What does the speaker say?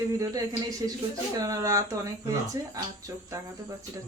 ভিডিওটা এখানেই শেষ করছি, কেননা রাত অনেক হয়েছে আর চোখ তাকাতে পারছি না।